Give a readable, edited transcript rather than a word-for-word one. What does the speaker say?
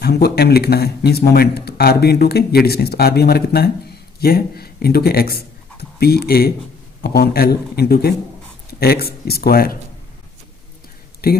हमको m लिखना है, मीन्स मोमेंट, तो RB into के ये डिस्टेंस, तो RB हमारा कितना है, ये है इंटू के x, तो PA upon L into के x square, ठीक है।